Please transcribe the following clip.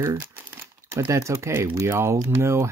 But that's okay. We all know